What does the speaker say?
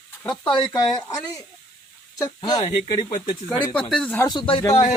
रत्ताळिका आहे आणि चक्क हा, हे कढीपत्त्याचे झाड आहेत. कढीपत्त्याचे झाड सुद्धा इथं आहे.